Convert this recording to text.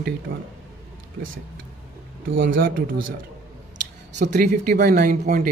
81 plus 8, 2 ones are 2 twos are. So 350 by 9.